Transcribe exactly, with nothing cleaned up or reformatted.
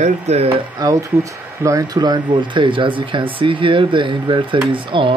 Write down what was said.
The output line to line voltage, as you can see here, the inverter is on.